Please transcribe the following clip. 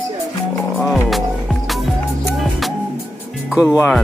Wow. Cool one.